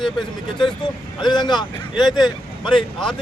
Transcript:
చెప్పేసి మీకు హెచ్చరిస్తూ, అదేవిధంగా ఏదైతే మరి ఆర్థిక